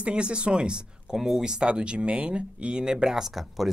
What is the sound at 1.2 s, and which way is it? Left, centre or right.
Speech, centre.